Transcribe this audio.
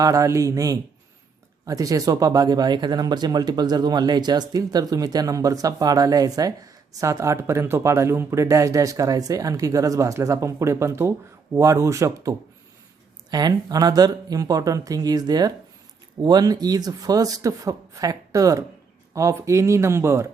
पाढा लिहिणे अतिशय सोपा भाग आहे बा. एखाद्या नंबरचे मल्टिपल जर तुम्हाला लिहायचे असतील तर तुम्ही त्या नंबरचा पाढा लिहायचा आहे. 7 8पर्यंत तो पाढा लिहून पुढे डॅश डॅश करायचं आहे. आणखी गरज भासल्यास आपण पुढे पण तो वाढवू शकतो. And another important thing is there, one is first factor of any number.